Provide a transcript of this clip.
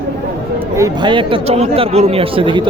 এই ভাই একটা চমৎকার গরু নিয়ে আসছে, দেখি তো।